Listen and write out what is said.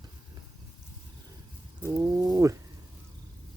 โอ้ย